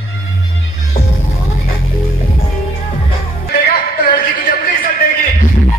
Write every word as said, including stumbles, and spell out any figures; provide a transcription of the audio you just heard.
देगा तो लड़की तुझे अपनी इज्जत देगी।